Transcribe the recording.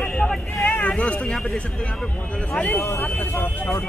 तो दोस्तों यहाँ पे देख सकते हो, यहाँ पे बहुत ज़्यादा शॉर्ट।